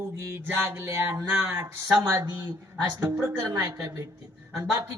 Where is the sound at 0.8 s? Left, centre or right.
Right.